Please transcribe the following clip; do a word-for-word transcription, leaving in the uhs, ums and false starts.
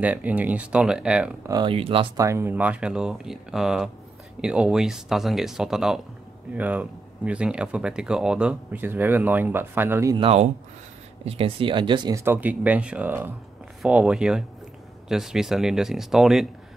That when you install the app, uh, you, last time in Marshmallow, it, uh, it always doesn't get sorted out uh, using alphabetical order, which is very annoying. But finally now, as you can see, I just installed Geekbench uh, four over here, just recently just installed it.